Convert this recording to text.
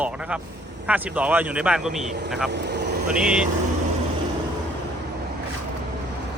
อกนะครับ50 ดอกว่าอยู่ในบ้านก็มีอีกนะครับ ตัวนี้